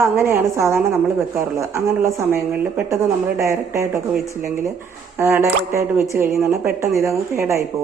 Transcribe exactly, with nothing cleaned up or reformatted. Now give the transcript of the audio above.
അങ്ങനെയാണ് സാധാരണ നമ്മൾ വെക്കാറുള്ളത്. അങ്ങനെയുള്ള സമയങ്ങളിൽ പെട്ടെന്ന് നമ്മൾ ഡയറക്റ്റായിട്ടൊക്കെ വെച്ചില്ലെങ്കിൽ, ഡയറക്റ്റായിട്ട് വെച്ച് കഴിയുന്നുണ്ടെങ്കിൽ പെട്ടെന്ന് ഇതങ്ങ് കേടായി പോകും.